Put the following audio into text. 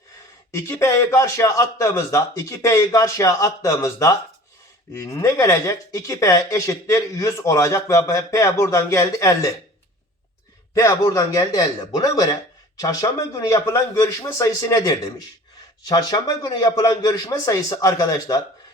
2P'yi karşıya attığımızda, 2P'yi karşıya attığımızda ne gelecek? 2P eşittir 100 olacak ve P buradan geldi 50. P buradan geldi 50. Buna göre çarşamba günü yapılan görüşme sayısı nedir demiş. Çarşamba günü yapılan görüşme sayısı arkadaşlar.